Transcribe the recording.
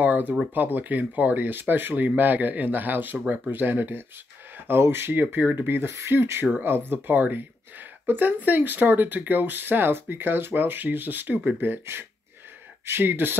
Of the Republican Party, especially MAGA in the House of Representatives. Oh, she appeared to be the future of the party. But then things started to go south because, well, she's a stupid bitch. She decided